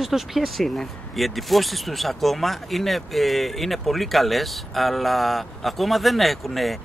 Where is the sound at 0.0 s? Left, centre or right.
Centre.